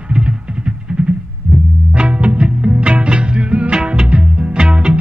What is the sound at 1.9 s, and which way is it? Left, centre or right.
Music, right.